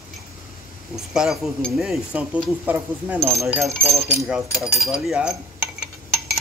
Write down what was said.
Os parafusos do meio são todos uns parafusos menores. Nós já colocamos já os parafusos oleados.